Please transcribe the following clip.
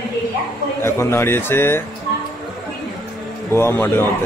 এখন দাঁড়িয়েছে গোয়া মাডগাঁওতে।